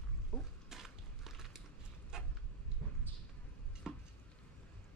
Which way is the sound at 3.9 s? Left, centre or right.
Centre.